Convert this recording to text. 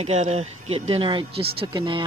I gotta get dinner. I just took a nap.